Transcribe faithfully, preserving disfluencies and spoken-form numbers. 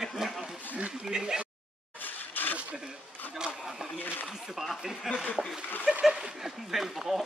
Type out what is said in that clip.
ចោលអត់មានស្វាយពេលប។